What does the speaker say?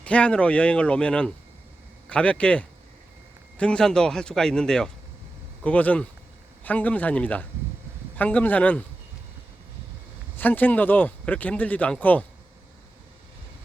태안으로 여행을 오면은 가볍게 등산도 할 수가 있는데요. 그곳은 황금산입니다. 황금산은 산책로도 그렇게 힘들지도 않고.